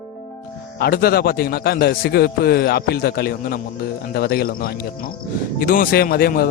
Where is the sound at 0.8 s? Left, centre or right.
Left.